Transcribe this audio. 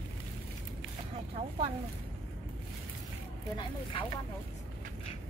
26 con mà. Vừa nãy 16 con rồi.